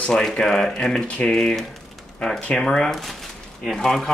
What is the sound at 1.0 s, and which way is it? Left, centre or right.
Speech, left.